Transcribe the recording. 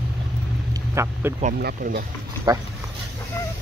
ครับ เป็นความลับเลยนะ ไป